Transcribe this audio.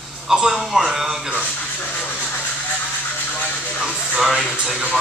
I'll play one more and I'll get off. I'm sorry to take up